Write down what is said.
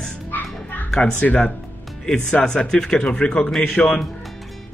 Can see that it's a certificate of recognition.